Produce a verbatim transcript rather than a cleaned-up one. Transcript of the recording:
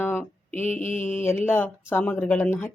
ಈ ಈ ಎಲ್ಲ ಸಾಮಗ್ರಿಗಳನ್ನು ಹಾಕಿ.